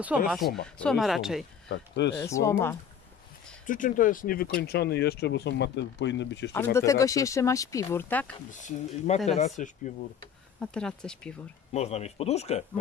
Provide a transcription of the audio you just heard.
Słoma, słoma raczej. Tak, to jest słoma. Przy czym to jest niewykończony jeszcze, bo są powinny być jeszcze Ale do tego się jeszcze ma śpiwór, tak? Materace, śpiwór. Materace, śpiwór. Można mieć poduszkę.